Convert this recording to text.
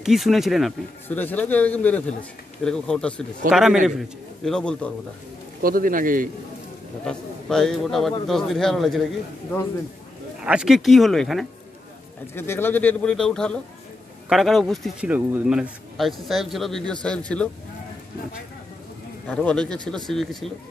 কি শুনেছিলেন আপনি? শুনেছিলাম যে এরকম মেরে ফেলেছে, এরকম খবরটা শুনেছি। কারা মেরে ফেলেছে? এরাও বলতে পারবো না। কতদিন আগে? এটা প্রায় মোটামুটি 10 দিন হয়ে গেছে নাকি? 10 দিন। আজকে কি হলো এখানে? আজকে দেখলাম যে ডেড বডিটা উঠালো। কারা কারা উপস্থিত ছিল? মানে আইসি সাহেব ছিল, বিডিও সাহেব ছিল, আরও অনেকে ছিল, সিভিক ছিল।